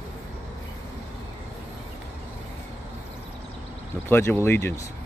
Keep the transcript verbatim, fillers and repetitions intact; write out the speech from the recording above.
The Pledge of Allegiance.